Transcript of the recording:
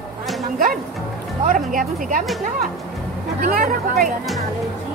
Ano man gad? Mao ra man gihapon si gamit na ha. Tingara ko kay.